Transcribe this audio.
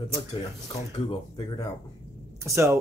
Good luck to you. It's called Google. Figure it out. So.